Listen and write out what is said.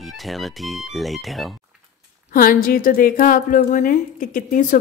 Eternity later. हाँ जी, तो देखा आप लोगों ने कि कितनी।